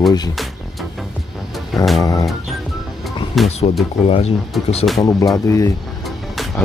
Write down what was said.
Hoje na sua decolagem, porque o céu está nublado e a